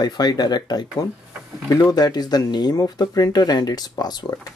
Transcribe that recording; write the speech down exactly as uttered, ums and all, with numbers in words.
Wi-Fi Direct icon. Below that is the name of the printer and its password.